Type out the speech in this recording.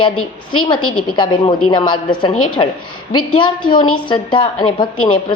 શ્રીમતી દીપિકાબેન મોદીના માર્ગદર્શન હેઠળ વિદ્યાર્થીઓની શ્રદ્ધા અને ભક્તિને.